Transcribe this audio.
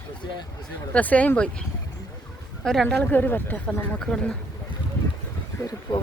റസിയായും പോയി. അവർ രണ്ടാൾ കയറി പറ്റാ. അപ്പം നമുക്ക് ഇവിടുന്ന് കയറി പോവാം.